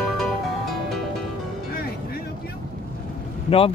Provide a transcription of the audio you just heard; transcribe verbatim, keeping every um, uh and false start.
All right, can I help you? No, I'm